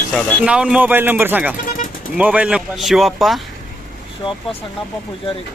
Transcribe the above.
साधा नाव आणि mobile number सांगा. Mobile number Shivappa. Shivappa Sannappa Pujari.